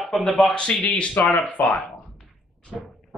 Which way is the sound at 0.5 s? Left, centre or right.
Left.